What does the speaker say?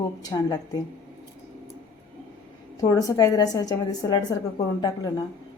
खूप छान लागते. थोडंसं काहीतरी असं ह्याच्यामध्ये सलाडसारखं करून टाकलं ना.